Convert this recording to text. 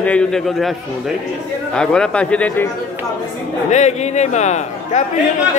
Do Negão do Riacho Fundo, hein? Agora a partida entre Neguinho e Neymar. Capricha no